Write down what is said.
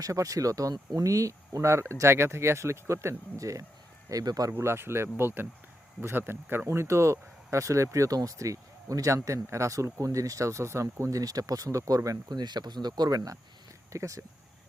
স্যাপার ছিল, তখন উনি ওনার জায়গা থেকে আসলে কি করতেন যে এই ব্যাপারগুলো আসলে বলতেন, বুঝাতেন। কারণ উনি তো রাসূলের প্রিয়তম স্ত্রী, উনি জানতেন রাসূল কোন জিনিসটা, রাসূল সাল্লাল্লাহু আলাইহি ওয়াসাল্লাম কোন জিনিসটা পছন্দ করবেন, কোন জিনিসটা পছন্দ করবেন না, ঠিক আছে।